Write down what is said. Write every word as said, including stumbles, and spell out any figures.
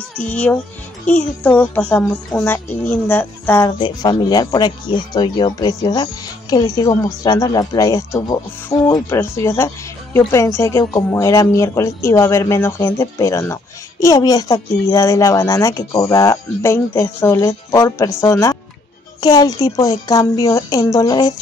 Tíos y todos pasamos una linda tarde familiar. Por aquí estoy yo, preciosa, que les sigo mostrando. La playa estuvo full preciosa. Yo pensé que como era miércoles iba a haber menos gente, pero no. Y había esta actividad de la banana que cobraba veinte soles por persona, que al tipo de cambio en dólares.